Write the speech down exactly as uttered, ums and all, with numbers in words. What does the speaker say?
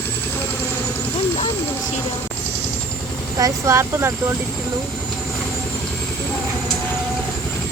Guys, വാർപ്പ് നടന്നുകൊണ്ടിരിക്കുന്നു.